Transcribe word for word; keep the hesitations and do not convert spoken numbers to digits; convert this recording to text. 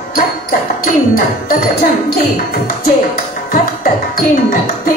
ಹತ್ತ ಕಿಣ್ಣ ತಕ ಝಂ ಧಿ ಜೆ ಹತ್ತ ಕಿಣ್ಣ.